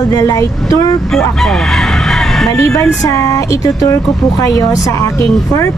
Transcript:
Delight Tour po ako. Maliban sa itutour ko po kayo sa aking 4